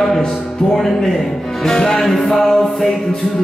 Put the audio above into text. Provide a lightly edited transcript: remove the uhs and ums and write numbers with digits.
Darkness born in man, and blindly follow faith into the